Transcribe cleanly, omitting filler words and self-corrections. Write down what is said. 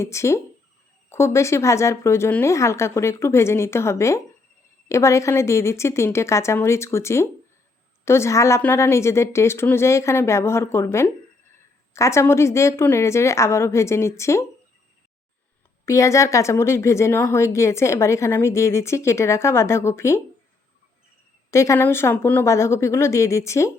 নিচ্ছি। খুব বেশি ভাজার প্রয়োজন নেই, হালকা করে একটু ভেজে নিতে হবে। এবার এখানে দিয়ে দিচ্ছি 3টে কাঁচামরিচ কুচি। তো ঝাল আপনারা নিজেদের টেস্ট অনুযায়ী এখানে ব্যবহার করবেন। কাঁচামরিচ দিয়ে একটু নেড়েচেড়ে আবারও ভেজে নিচ্ছি। পেঁয়াজ আর কাঁচামরিচ ভেজে নেওয়া হয়ে গিয়েছে। এবার এখানে আমি দিয়ে দিচ্ছি কেটে রাখা বাঁধাকপি। তো এখানে আমি সম্পূর্ণ বাঁধাকপিগুলো দিয়ে দিচ্ছি।